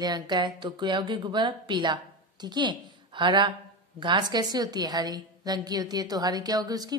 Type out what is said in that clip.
रंग का है तो क्या हो गया गुब्बारा? पीला। ठीक है, हरा, घास कैसी होती है? हरी रंग की होती है, तो हरी क्या होगी उसकी?